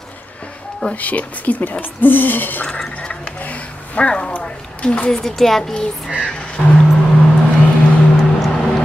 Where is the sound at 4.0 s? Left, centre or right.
Left.